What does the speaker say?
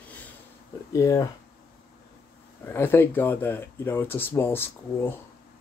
But yeah. I thank God that, you know, it's a small school.